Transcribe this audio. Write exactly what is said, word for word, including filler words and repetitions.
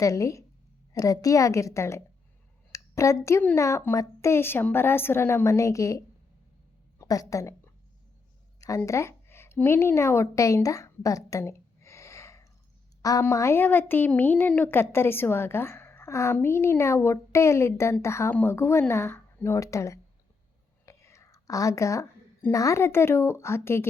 ರತಿಯಾಗಿರ್ತಾಳೆ. ಪ್ರದ್ಯುಮ್ನ ಮತ್ತೆ ಶಂಬರಾಸುರನ ಮನೆಗೆ ಬರ್ತಾನೆ, ಅಂದರೆ ಮೀನಿನ ಹೊಟ್ಟೆಯಿಂದ ಬರ್ತಾನೆ. ಆ ಮಾಯಾವತಿ ಮೀನನ್ನು ಕತ್ತರಿಸುವಾಗ ಆ ಮೀನಿನ ಹೊಟ್ಟೆಯಲ್ಲಿದ್ದಂತಹ ಮಗುವನ್ನು ನೋಡ್ತಾಳೆ. ಆಗ ನಾರದರು ಆಕೆಗೆ.